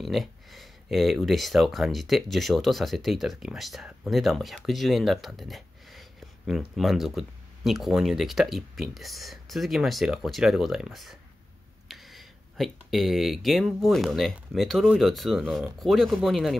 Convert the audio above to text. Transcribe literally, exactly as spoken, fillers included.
にね、えー、嬉しさを感じて受賞とさせていただきました。お値段もひゃくじゅうえんだったんでね、うん、満足に購入できた一品です。続きましてがこちらでございます。はい、えー、ゲームボーイのね、メトロイドツーの攻略本になり